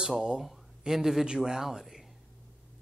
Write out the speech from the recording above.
Individuality.